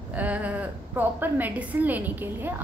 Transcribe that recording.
Proper medicine लेने के लिए।